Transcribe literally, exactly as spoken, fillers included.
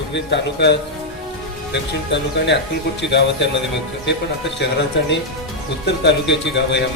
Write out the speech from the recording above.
पूर्वी तालुका, दक्षिण तालुका आणि अक्कलकोटची गावं त्यामध्ये मिळत होते, पण आता शहराचं आणि उत्तर तालुक्याची गावं या.